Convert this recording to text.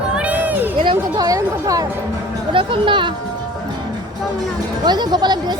এরকম করে ধর, এরকম করে ধর, এরকম না। ওই যে গোপালের ড্রেস।